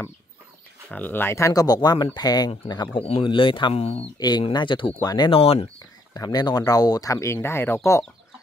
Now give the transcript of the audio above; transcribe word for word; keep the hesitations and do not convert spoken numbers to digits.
หลายท่านก็บอกว่ามันแพงนะครับหกหมื่นเลยทำเองน่าจะถูกกว่าแน่นอนนะครับแน่นอนเราทำเองได้เราก็